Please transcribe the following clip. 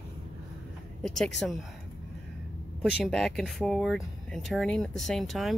It takes some pushing back and forward and turning at the same time.